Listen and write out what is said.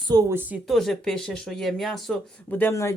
Соусі теж пише, що є м'ясо. Будемо.